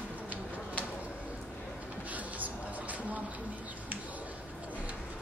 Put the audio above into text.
Ils sont pas forcément imprimés, je pense.